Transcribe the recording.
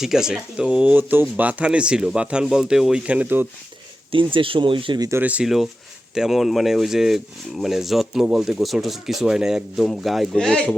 ঠিক আছে। তো ও তো বাথানে ছিল, বাথান বলতে ওইখানে তো 300-400 মহিষের ভিতরে ছিল। তেমন মানে ওই যে মানে যত্ন বলতে গোসল টোসল কিছু হয় না, একদম গায়ে গোবর টোবর।